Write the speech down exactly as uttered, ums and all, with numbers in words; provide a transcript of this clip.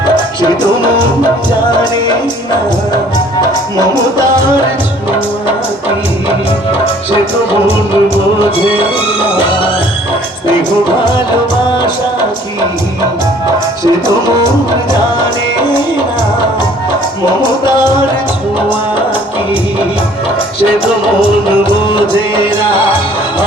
সে তো মন জানে না, মমতার ছোঁয়া কি সে তো মন বোঝে না, স্নেহ ভালোবাসা কি সে তো মন জানে না, মমতার ছোঁয়া কি সে তো মন বোঝে না।